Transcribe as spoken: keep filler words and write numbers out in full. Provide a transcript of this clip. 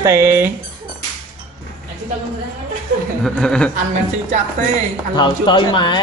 ទេ អញមិនឈឺចាប់ទេ ត្រូវទៅម៉ែ។